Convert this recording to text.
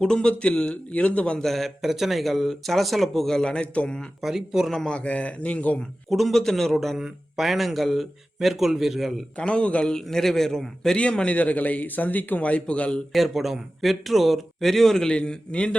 குடும்பத்தில் இருந்து வந்த பிரச்சனைகள், சலசலப்புகள் அனைத்தும் பரிபூர்ணமாக நீங்கும். குடும்பத்தினருடன் பயணங்கள் மேற்கொள்வீர்கள். கனவுகள் நிறைவேறும். பெரிய மனிதர்களை சந்திக்கும் வாய்ப்புகள் ஏற்படும். பெற்றோர் பெரியோர்களின் நீண்ட